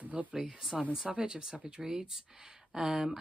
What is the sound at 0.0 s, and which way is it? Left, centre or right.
Speech, right.